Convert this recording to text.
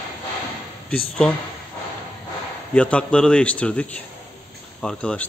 Piston yatakları değiştirdik arkadaşlar.